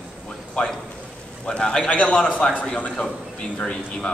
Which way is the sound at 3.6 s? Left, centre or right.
Centre.